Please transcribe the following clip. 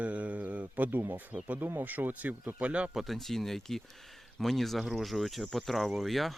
Подумав, що оці поля потенційні, які мені загрожують потравою, я